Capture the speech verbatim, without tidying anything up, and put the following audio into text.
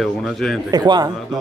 Una gente È qua?